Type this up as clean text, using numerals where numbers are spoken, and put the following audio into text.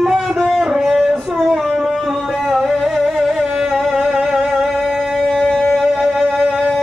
Rasulullah.